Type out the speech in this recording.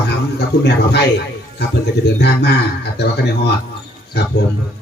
หำกับคุณแม่ประไพครับเพิ่นก็จะเดินทางมาครับแต่ว่าก็ในฮอดครับผม